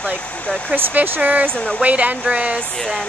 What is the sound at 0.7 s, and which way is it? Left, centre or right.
Speech, right.